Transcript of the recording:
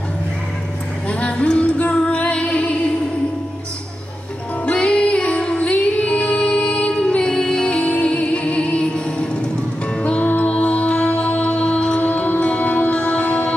And grace will lead me home.